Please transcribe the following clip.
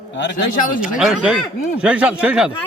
সেই স্বাদ। সেই স্বাদ, সেই স্বাদ।